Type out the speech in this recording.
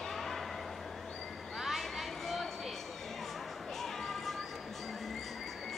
Vai, dai voce!